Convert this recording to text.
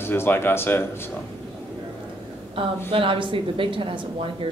Like I said. So. Glenn, obviously the Big Ten hasn't won here.